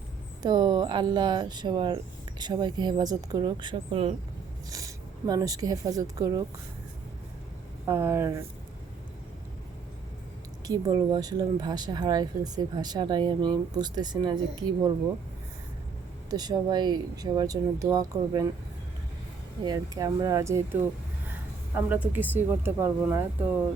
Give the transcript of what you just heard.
তো আল্লাহ সবাইকে হেফাজত করুক, সকল মানুষকে হেফাজত করুক। আর কি বলবো, আসলে আমি ভাষা হারাই ফেলছি, ভাষা নাই, আমি বুঝতেছি না যে কি বলবো। তো সবাই সবার জন্য দোয়া করবেন এই আর কি। আমরা যেহেতু আমরা তো কিছুই করতে পারবো না, তো।